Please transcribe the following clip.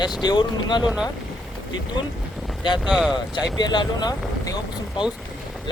त्या स्टेवरून निघालो ना, तिथून त्या आता चाय प्यायला आलो ना, तेव्हापासून पाऊस.